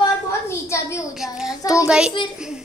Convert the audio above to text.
और बहुत नीचा भी हो जा रहा था। तो गाइस।